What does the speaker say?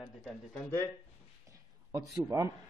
Tędy, tędy, tędy. Odsuwam.